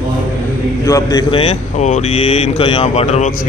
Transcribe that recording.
जो आप देख रहे हैं। और ये इनका यहाँ वाटर वर्क्स।